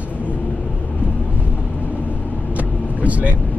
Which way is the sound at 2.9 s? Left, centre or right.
Right.